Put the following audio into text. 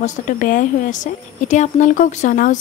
অৱস্থাটো বেয়াই হৈ আছে। এতিয়া আপোনালোকক জনাওঁ।